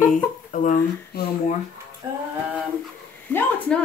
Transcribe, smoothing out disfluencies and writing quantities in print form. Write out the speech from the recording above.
Alone a little more. No, it's not.